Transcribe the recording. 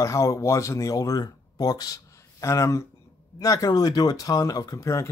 How it was in the older books, and I'm not going to really do a ton of comparing.